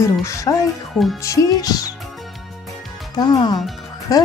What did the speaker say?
Вирушай хутчіш. Так, в.